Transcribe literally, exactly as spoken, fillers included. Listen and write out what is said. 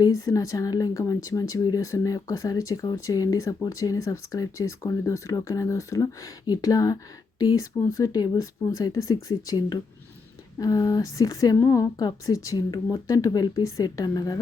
Please నా ఛానల్లో ఇంకా మంచి మంచి వీడియోస్ ఉన్నాయి, ఒక్కసారి చెక్అవుట్ చేయండి, సపోర్ట్ చేయండి, సబ్స్క్రైబ్ చేసుకోండి దోస్తులు. ఓకేనా దోస్తులు? ఇట్లా tea spoons, table spoons అయితే సిక్స్ ఇచ్చిండ్రు, సిక్స్ ఏమో కప్స్ ఇచ్చిండ్రు. మొత్తం twelve piece set అన్న కదా.